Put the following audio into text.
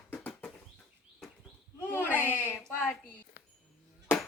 மூணு பாட்டி.